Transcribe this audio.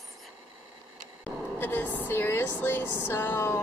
It is seriously so